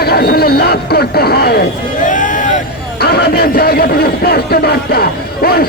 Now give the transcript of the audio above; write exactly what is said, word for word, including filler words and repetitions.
আসলে লাভ করতে হয়। আমাদের জায়গা থেকে স্পষ্ট বার্তা, ওই।